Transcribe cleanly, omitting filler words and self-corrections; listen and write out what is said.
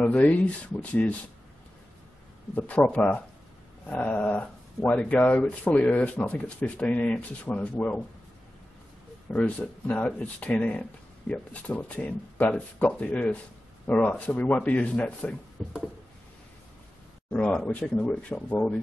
Of these, which is the proper way to go. It's fully earthed, and I think it's 15 amps, this one as well. Or is it? No, it's 10 amp. Yep, it's still a 10, but it's got the earth. Alright, so we won't be using that thing. Right, we're checking the workshop voltage.